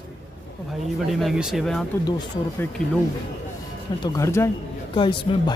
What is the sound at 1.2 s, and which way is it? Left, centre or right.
Speech, centre.